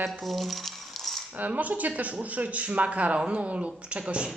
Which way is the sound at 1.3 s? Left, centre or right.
Right.